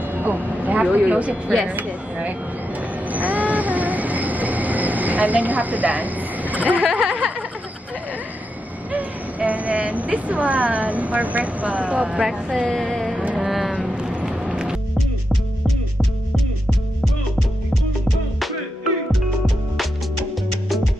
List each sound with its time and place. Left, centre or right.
0.0 s vehicle: right
0.9 s speech: right
1.7 s a sound: right
7.0 s speech: right
8.9 s speech: right
12.7 s music: centre
13.4 s a sound: centre
14.1 s vehicle: centre
14.5 s music: centre